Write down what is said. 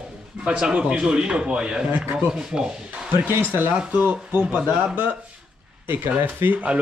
Facciamo il pisolino poi, eh. Ecco. Poco. Perché ha installato pompa DAB e Caleffi?